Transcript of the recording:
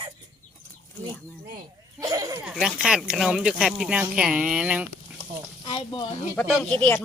กำลังคาดขนมอยู่ค่ะพี่น้องค่ะนาง บ่ต้องขี้เดียด